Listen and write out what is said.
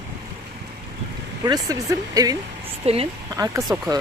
Burası bizim evin, sitenin arka sokağı.